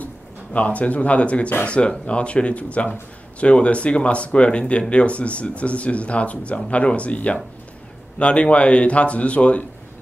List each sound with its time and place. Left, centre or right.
0.0 s speech: left